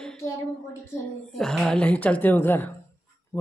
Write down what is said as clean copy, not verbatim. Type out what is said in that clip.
Carrom board खेलते हैं। हाँ नहीं, चलते हैं उधर।